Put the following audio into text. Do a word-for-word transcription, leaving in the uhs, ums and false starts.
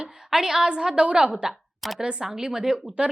आणि आज हा दौरा होता. मात्र सांगलीमध्ये उतर.